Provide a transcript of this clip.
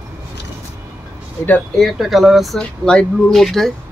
এটা এই একটা কালার আছে লাইট ব্লুর মধ্যে।